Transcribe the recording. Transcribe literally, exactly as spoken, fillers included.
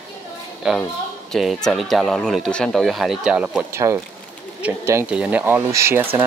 Ừ chị giờ lý cha là luôn lấy tu sinh đầu hai lý cha là bột chơi chẳng chẳng chỉ nên all lu share.